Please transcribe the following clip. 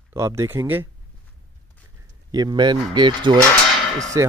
तो आप देखेंगे ये मेन गेट जो है इससे।